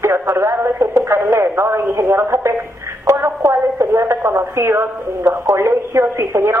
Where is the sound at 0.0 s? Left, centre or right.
Right.